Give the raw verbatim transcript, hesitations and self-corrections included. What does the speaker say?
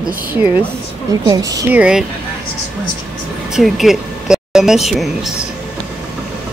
The shears, you can shear it to get the mushrooms.